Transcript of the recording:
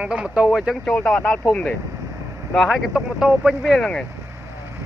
ទៅម៉ូតូអញ្ចឹងចូលទៅអត់ដល់ភូមិទេដល់ហើយគេទុកម៉ូតូពេញវាលហ្នឹងឯង។